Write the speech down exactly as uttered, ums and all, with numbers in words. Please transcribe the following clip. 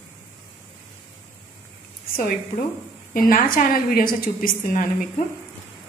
So ఇప్పుడు నేను నా ఛానల్ వీడియోస్ చూపిస్తున్నాను మీకు.